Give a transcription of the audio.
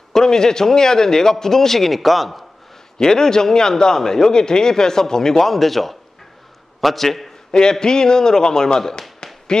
그럼 이제 정리해야 되는데 얘가 부등식이니까 얘를 정리한 다음에 여기 대입해서 범위 구하면 되죠. 맞지? 얘 b는으로 가면 얼마 돼요?